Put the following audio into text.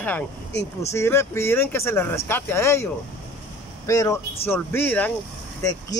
Inclusive piden que se les rescate a ellos, pero se olvidan de quién.